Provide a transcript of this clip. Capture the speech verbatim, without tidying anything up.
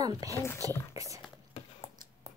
Pancakes.